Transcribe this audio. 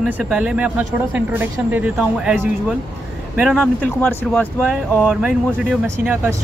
से पहले मैं अपना छोटा सा इंट्रोडक्शन दे देता हूँ एज़ यूजुअल। मेरा नाम नितिन कुमार श्रीवास्तव है और मैं यूनिवर्सिटी ऑफ मेसिना का।